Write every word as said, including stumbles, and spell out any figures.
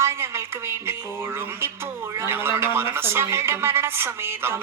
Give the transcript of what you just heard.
ഞങ്ങൾക്ക് വേണ്ടി ഇപ്പോഴും ഇപ്പോഴും ഞങ്ങളുടെ മരണസമയത്തും ഞങ്ങളുടെ മരണസമയത്തും.